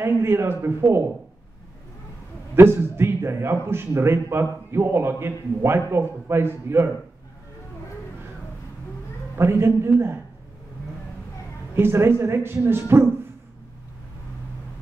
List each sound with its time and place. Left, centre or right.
0.0 s a man's voice: right
2.5 s a man's voice: right
9.4 s a man's voice: right
11.7 s a man's voice: right